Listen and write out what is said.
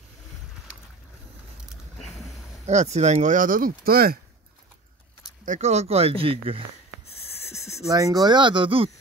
Ragazzi, l'ha ingoiato tutto, eh. Eccolo qua il jig. L'ha ingoiato tutto.